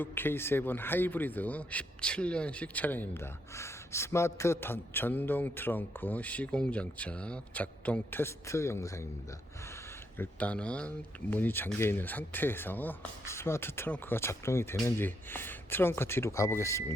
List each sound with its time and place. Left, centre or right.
0.0 s speech: centre
10.2 s speech: centre